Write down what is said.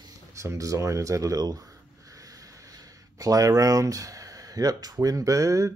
Some designers had a little play around. Yep, twin bed.